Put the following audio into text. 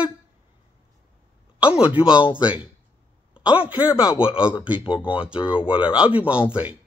I'm going to do my own thing. I don't care about what other people are going through or whatever. I'll do my own thing.